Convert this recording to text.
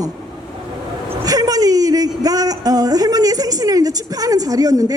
할머니의 생신을 이제 축하하는 자리였는데.